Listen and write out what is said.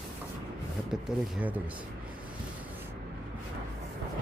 햇볕 때리게 해야 되겠어요.